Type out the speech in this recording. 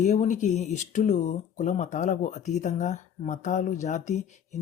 దేవునికి ఇష్టులు కుల మతాలకు అతీతంగా, మతాలు, జాతి.